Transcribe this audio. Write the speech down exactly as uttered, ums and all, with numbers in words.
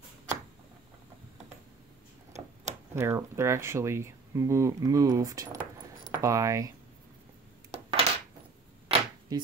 They're, they're actually mo- moved by these.